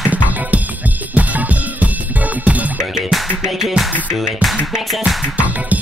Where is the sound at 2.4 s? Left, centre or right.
Right.